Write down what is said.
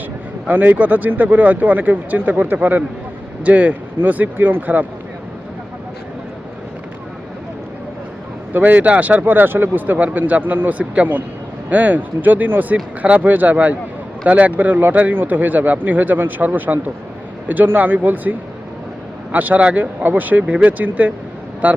কারণ এই কথা চিন্তা করে হয়তো অনেকে চিন্তা করতে পারেন যে নসিব কীরম খারাপ। তবে এটা আসার পরে আসলে বুঝতে পারবেন যে আপনার নসিব কেমন। হ্যাঁ, যদি নসিব খারাপ হয়ে যায় ভাই, তাহলে একবারে লটারির মতো হয়ে যাবে, আপনি হয়ে যাবেন সর্বশান্ত। এজন্য আমি বলছি, আসার আগে অবশ্যই ভেবে চিনতে। তার।